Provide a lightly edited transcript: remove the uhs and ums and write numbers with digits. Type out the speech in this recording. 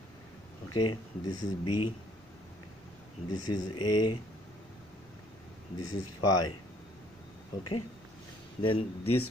Okay, this is B, this is A, this is phi. Okay, then this